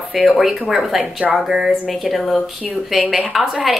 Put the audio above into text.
Or you can wear it with like joggers, make it a little cute thing. They also had it